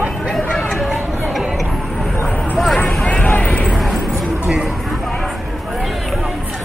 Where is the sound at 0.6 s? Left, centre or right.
Centre.